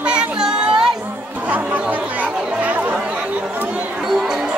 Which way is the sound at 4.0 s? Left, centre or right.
Centre.